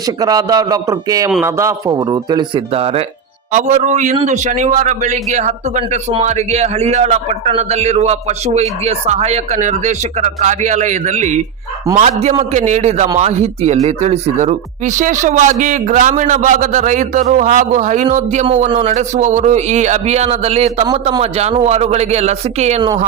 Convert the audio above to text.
ನಿರ್ದೇಶಕರಾದ doctor KM Nadaf ಅವರು ತಿಳಿಸಿದ್ದಾರೆ. ಅವರು ಇಂದು ಶನಿವಾರ ಬೆಳಿಗ್ಗೆ 10 ಗಂಟೆ ಸುಮಾರಿಗೆ ಹಳಿಯಾಳ ಪಟ್ಟಣದಲ್ಲಿರುವ ಪಶುವೈದ್ಯ ಸಹಾಯಕ ನಿರ್ದೇಶಕರ ಕಾರ್ಯಾಲಯದಲ್ಲಿ ಮಾಧ್ಯಮಕ್ಕೆ ನೀಡಿದ ಮಾಹಿತಿಯಲ್ಲಿ ತಿಳಿಸಿದರು. ವಿಶೇಷವಾಗಿ ಗ್ರಾಮೀಣ ಭಾಗದ ರೈತರು ಹಾಗೂ ಹೈನೋದ್ಯಮವನ್ನು ನಡೆಸುವವರು ಈ ಅಭಿಯಾನದಲ್ಲಿ ತಮ್ಮ ತಮ್ಮ ಜಾನುವಾರುಗಳಿಗೆ ಲಸಿಕೆಯನ್ನು.